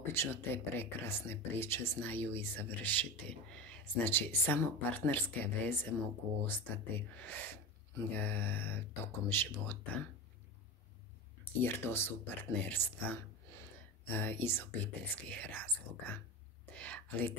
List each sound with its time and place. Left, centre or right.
0.0 s speech: centre
7.2 s speech: centre
11.6 s speech: centre